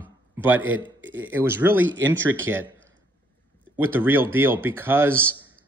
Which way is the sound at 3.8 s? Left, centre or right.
Centre.